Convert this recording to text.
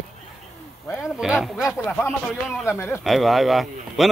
Bueno, pues gracias por la fama, pero yo no la merezco. Ahí va, ahí va. Bueno.